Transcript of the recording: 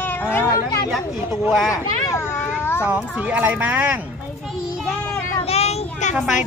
แล้วมียักษ์กี่ตัว สองสีอะไรบ้าง สีแดงกับแดงกับ ทำไม